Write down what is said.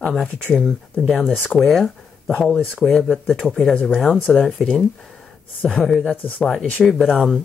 I have to trim them down. They're square. The hole is square, but the torpedoes are round, so they don't fit in. So that's a slight issue, but